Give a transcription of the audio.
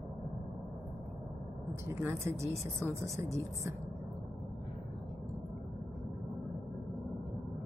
19:10 солнце садится.